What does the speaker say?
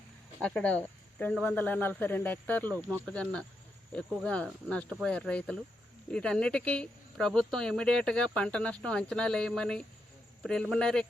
అక్కడ 242 హెక్టార్లు మొక్కజొన్న ఎక్కువగా నష్టపోయారు రైతులు. వీటన్నిటికీ ప్రభుత్వం ఇమీడియట్గా పంట నష్టం అంచనా వేయమని, ప్రిలిమినరీ.